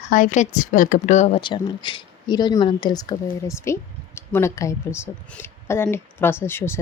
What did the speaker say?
Hi friends, welcome to our channel. ఈరోజు మనం తెలుసుకోబోయే రెసిపీ మునక్కాయ పులుసు. పదండి, ప్రాసెస్ చూసేద్దాం.